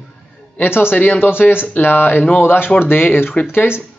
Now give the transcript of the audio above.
Esto sería entonces el nuevo dashboard de Scriptcase.